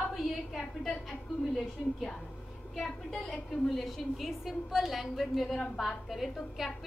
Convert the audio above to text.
अब ये capital accumulation क्या है? कैपिटल एक्यूमुलेशन की सिंपल लैंग्वेज में अगर हम बात करें तो कैपिटल